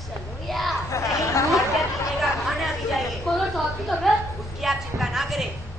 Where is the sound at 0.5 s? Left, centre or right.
Centre.